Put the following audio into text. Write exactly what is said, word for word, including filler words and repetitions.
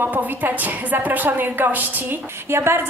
Powitać zaproszonych gości. Ja bardzo